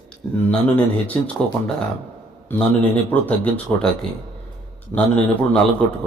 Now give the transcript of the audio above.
నన్ను నేను హెచ్చించుకోకుండా నన్ను నేను ఎప్పుడూ తగ్గించుకోవటానికి, నన్ను నేను ఎప్పుడు నలగొట్టుకో.